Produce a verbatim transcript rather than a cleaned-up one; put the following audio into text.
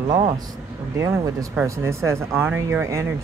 Lost dealing with this person. It says honor your energy.